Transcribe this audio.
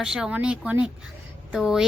অনেক অনেক। তো।